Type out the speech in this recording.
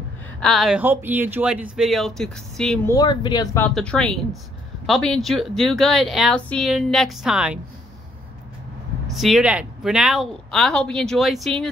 I hope you enjoyed this video to see more videos about the trains. Hope you do good, and I'll see you next time. See you then. For now, I hope you enjoyed seeing the